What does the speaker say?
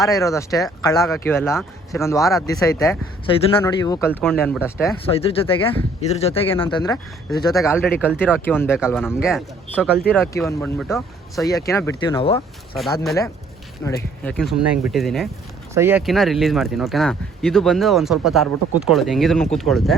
ವಾರ ಇರೋದಷ್ಟೇ ಕಳ್ಳಾಗಕ್ಕಿ ಇವೆಲ್ಲ. ಸರಿ, ಒಂದು ವಾರ 10 ದಿವಸ ಐತೆ. ಸೊ ಇದನ್ನು ನೋಡಿ, ಇವು ಕಲ್ತ್ಕೊಂಡೆ ಅಂದ್ಬಿಟ್ಟು ಅಷ್ಟೇ. ಸೊ ಇದ್ರ ಜೊತೆಗೆ ಏನಂತಂದರೆ, ಇದ್ರ ಜೊತೆಗೆ ಆಲ್ರೆಡಿ ಕಲ್ತಿರೋ ಅಕ್ಕಿ ಒಂದು ಬೇಕಲ್ವ ನಮಗೆ? ಸೊ ಕಲ್ತಿರೋ ಅಕ್ಕಿ ಒಂದು ಬಂದ್ಬಿಟ್ಟು, ಸೊ ಈ ಅಕ್ಕಿನ ಬಿಡ್ತೀವಿ ನಾವು. ಸೊ ಅದಾದಮೇಲೆ ನೋಡಿ, ಈ ಅಕ್ಕಿನ ಸುಮ್ಮನೆ ಹಿಂಗೆ ಬಿಟ್ಟಿದ್ದೀನಿ. ಸೊ ಈ ಅಕ್ಕಿನ ರಿಲೀಸ್ ಮಾಡ್ತೀನಿ, ಓಕೆನಾ? ಇದು ಬಂದು ಒಂದು ಸ್ವಲ್ಪ ತಾರ್ಬಿಟ್ಟು ಕೂತ್ಕೊಳ್ಳುತ್ತೆ, ಹೆಂಗಿದ್ರು ಕೂತ್ಕೊಳ್ಳುತ್ತೆ.